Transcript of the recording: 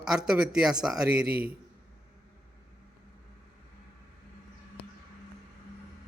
ಅರ್ಥ ವ್ಯತ್ಯಾಸ ಅರಿಯಿರಿ.